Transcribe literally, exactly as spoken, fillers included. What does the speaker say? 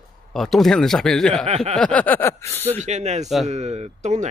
啊，冬天冷，夏天热。这边呢是冬暖。